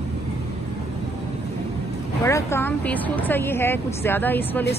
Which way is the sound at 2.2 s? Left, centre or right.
Centre.